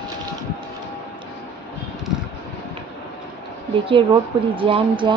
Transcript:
देखिए रोड पूरी जैम।